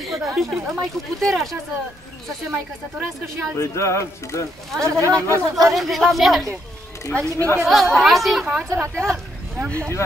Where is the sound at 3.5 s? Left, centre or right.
Left.